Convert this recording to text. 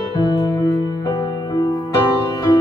(no speech)